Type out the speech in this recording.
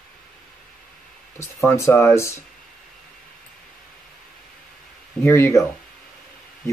Just the font size. And here you go. You